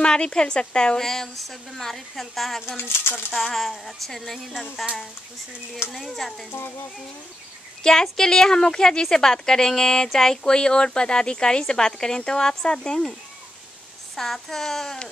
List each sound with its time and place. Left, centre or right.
0.0 s a woman's voice: left; by 2.6 s centre
2.8 s speech: left
3.3 s a woman's voice: centre
5.9 s speech: centre
7.8 s speech: centre
14.1 s speech: centre